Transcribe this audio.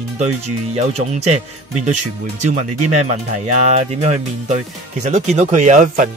對住有種即係面對傳媒唔知問你啲咩問題啊，點樣去面對，其實都見到佢有一份。